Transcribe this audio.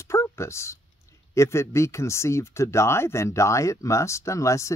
Purpose. If it be conceived to die, then die it must, unless it